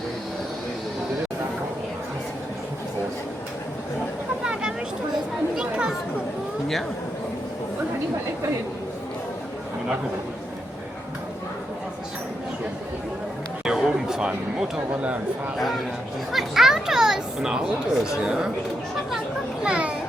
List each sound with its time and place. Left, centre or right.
5.5 s chatter: centre
13.7 s a sound: centre
16.3 s speech: centre
19.6 s a child's voice: centre